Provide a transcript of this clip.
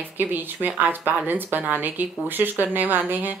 के बीच में आज बैलेंस बनाने की कोशिश करने वाले हैं।